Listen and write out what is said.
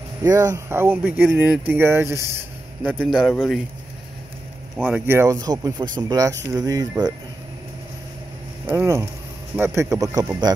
Yeah, I won't be getting anything, guys. Just nothing that I really want to get. I was hoping for some blasters of these, but I don't know. I might pick up a couple back.